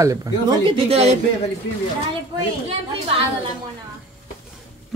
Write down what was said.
Dale, pues. No, que te la de Dale, pues. Bien privado la mona.